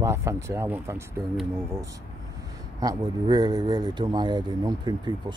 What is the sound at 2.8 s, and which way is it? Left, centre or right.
Speech, centre.